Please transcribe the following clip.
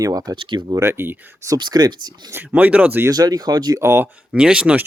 Łapeczki w górę i subskrypcji. Moi drodzy, jeżeli chodzi o nieśność